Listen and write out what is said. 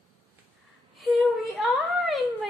Here we are in my